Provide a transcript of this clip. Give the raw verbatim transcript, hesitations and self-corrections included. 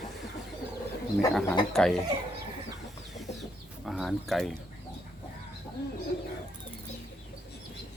นี่อาหารไก่ อาหารไก่